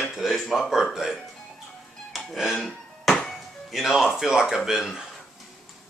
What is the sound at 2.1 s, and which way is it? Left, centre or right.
Speech, centre.